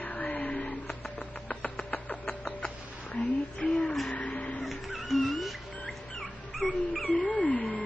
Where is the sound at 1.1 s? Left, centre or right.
Left.